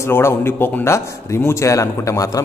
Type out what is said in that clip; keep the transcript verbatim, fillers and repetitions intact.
లో కూడా ఉండిపోకుండా రిమూవ్ చేయాలనుకుంటే మాత్రం.